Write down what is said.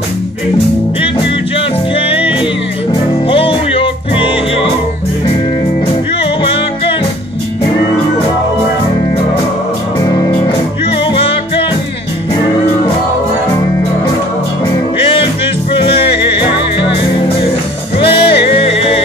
If you just can't hold your peace, you're welcome. You're welcome. In this place.